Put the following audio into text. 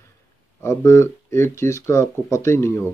अब एक चीज़ का आपको पता ही नहीं होगा।